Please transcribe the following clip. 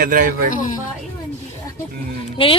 Driver. Babae, hindi. Ngayon.